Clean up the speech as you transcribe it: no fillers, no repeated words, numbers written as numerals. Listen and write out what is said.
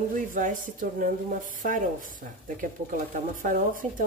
E vai se tornando uma farofa. Daqui a pouco ela tá uma farofa, então.